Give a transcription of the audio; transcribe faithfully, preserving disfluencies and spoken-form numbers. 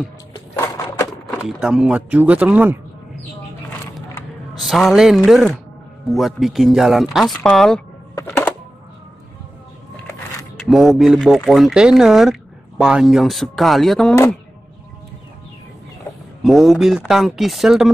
Kita muat juga teman-teman. Salender buat bikin jalan aspal. Mobil box kontainer panjang sekali ya teman-teman. Mobil tangki sel teman.